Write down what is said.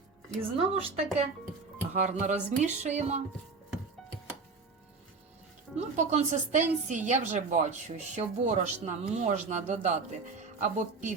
І знову ж таки гарно розмішуємо. Ну, по консистенції я вже бачу, що борошна можна додати або пів.